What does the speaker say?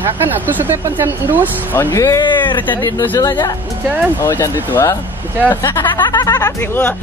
Kan atuh teh pan can endus. Anjir, can diendus heula nya. Can. Oh, can dituang. Can. Riweuh.